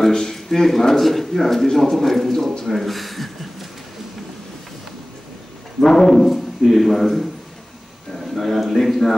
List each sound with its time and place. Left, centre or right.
0.1 s a man's voice: centre
5.8 s speech: centre
8.1 s a sound: centre
8.7 s a man's voice: centre